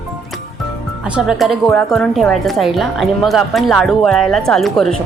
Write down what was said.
अशा प्रकारे गोळा करून ठेवायचा साईडला आणि मग आपण लाडू वळायला चालू करू शकतो.